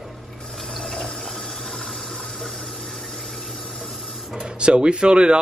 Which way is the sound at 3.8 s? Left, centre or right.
Centre.